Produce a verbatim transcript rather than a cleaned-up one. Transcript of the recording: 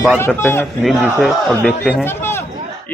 बात करते हैं सुनील जी से और देखते हैं।